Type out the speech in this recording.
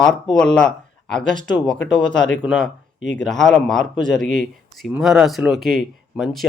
మార్పు వల్ల ఆగస్టు 1వ తారీఖున ఈ గ్రహాల మార్పు జరిగి సింహరాశిలోకి మంచి.